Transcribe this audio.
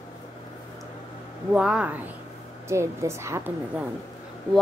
Why did this happen to them?